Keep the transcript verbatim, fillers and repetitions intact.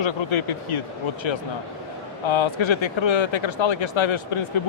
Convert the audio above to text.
Дуже крутий підхід, от чесно. А, скажи, ти, хр- ти кришталики ставиш, в принципі,